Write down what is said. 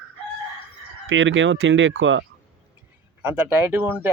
పేరుకేమో తిండి ఎక్కువ. అంత టైట్గా ఉంటే.